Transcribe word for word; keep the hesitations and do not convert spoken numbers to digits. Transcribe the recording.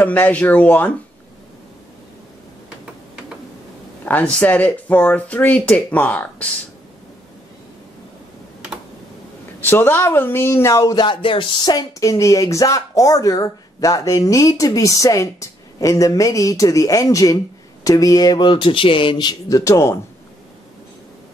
Measure one and set it for three tick marks. So that will mean now that they're sent in the exact order that they need to be sent in the MIDI to the engine to be able to change the tone.